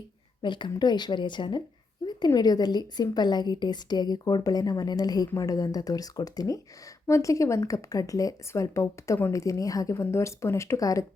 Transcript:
Welcome to Aishwarya channel. ಇವತ್ತಿನ ವಿಡಿಯೋದಲ್ಲಿ ಸಿಂಪಲ್ಲಾಗಿ ಟೇಸ್ಟಿಯಾಗಿ ಕೋಡ್ಬಳೆನ ಮನೆಯಲ್ಲಿ ಹೇಗೆ ಮಾಡೋದು ಅಂತ ತೋರಿಸ್ಕೊಡ್ತೀನಿ. ಮೊದಲಿಗೆ 1 ಕಪ್ ಕಡಲೆ, ಸ್ವಲ್ಪ ಉಪ್ಪು ತೊಗೊಂಡಿದ್ದೀನಿ, ಹಾಗೆ 1.5 ಸ್ಪೂನಷ್ಟು ಖಾರದ.